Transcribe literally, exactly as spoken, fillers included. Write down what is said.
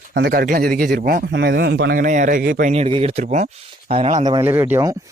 அந்த கருக்கெல்லாம் செதுக்கி வச்சிருப்போம். நம்ம எதுவும் பணங்கண்ணா இறக்கு பயணி எடுக்க எடுத்திருப்போம். அதனால் அந்த பனையில போய் வெட்டியாகும்.